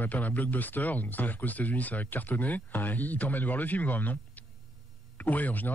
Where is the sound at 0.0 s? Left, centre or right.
Left.